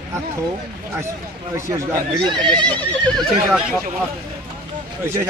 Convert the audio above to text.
اَتھٕ تھاوو۔ أسۍ ٲسۍ اکھ غریٖب، أسۍ ٲسۍ۔